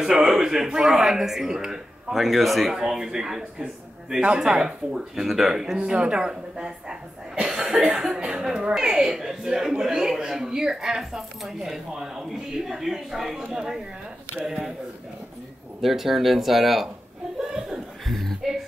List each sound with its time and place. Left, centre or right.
0.0 s a woman's voice: centre
7.4 s cough: centre
7.8 s a woman's voice: centre
15.8 s speech: centre
17.4 s chuckle: centre
18.0 s a sound: centre